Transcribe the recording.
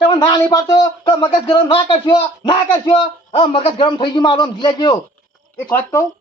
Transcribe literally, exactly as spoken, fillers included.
તમે ના નહીં પાડતો કે મગજ ગરમ ના કરશો, ના કરશો. હા, મગજ ગરમ થઈ ગયું મારું, સમજી લેજો. એક વાત કહું.